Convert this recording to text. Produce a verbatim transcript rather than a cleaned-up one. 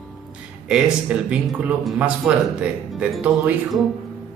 Es el vínculo más fuerte de todo hijo.